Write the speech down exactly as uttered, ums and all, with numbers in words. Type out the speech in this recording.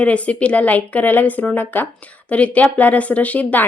रेसिपीला लाईक करायला विसरू नका. तर इथे आपला रसरशीत दाणे.